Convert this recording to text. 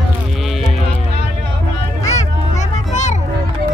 Ih.